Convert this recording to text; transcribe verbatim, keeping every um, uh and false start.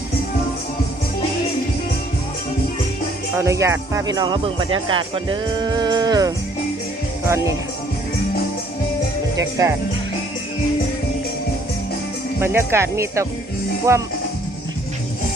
ขออนุญาตพาพี่น้องเขาเบิ่งบรรยากาศก่อนเด้อ ตอนนี้ บรรยากาศ บรรยากาศมีแต่ความ